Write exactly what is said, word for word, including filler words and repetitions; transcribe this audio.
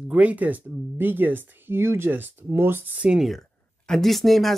Greatest, biggest, hugest, most senior. And this name has